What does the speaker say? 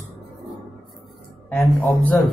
And observe.